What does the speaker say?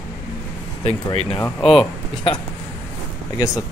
Think right now. Oh, yeah. I guess